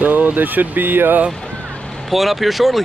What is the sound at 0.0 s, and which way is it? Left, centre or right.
Speech, right.